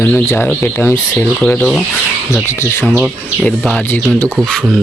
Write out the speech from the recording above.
জন্য যাই হোক, এটা আমি সেল করে দেবো যতদূর সম্ভব। এর বাজি কিন্তু খুব সুন্দর।